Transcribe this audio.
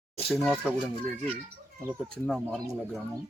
శ్రీనివాసగూడెం village అదొక చిన్న మారుమూల గ్రామం.